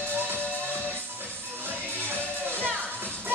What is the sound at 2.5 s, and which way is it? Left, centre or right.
Music, right.